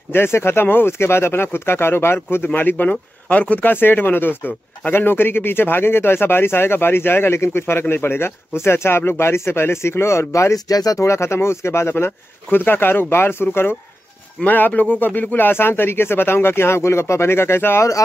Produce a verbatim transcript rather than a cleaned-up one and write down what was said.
जैसे खत्म हो उसके बाद अपना खुद का कारोबार, खुद मालिक बनो और खुद का सेठ बनो। दोस्तों अगर नौकरी के पीछे भागेंगे तो ऐसा बारिश आएगा, बारिश जाएगा, लेकिन कुछ फर्क नहीं पड़ेगा। उससे अच्छा आप लोग बारिश से पहले सीख लो और बारिश जैसा थोड़ा खत्म हो उसके बाद अपना खुद का कारोबार शुरू करो। मैं आप लोगों को बिल्कुल आसान तरीके से बताऊंगा कि हाँ गोलगप्पा बनेगा कैसा। और।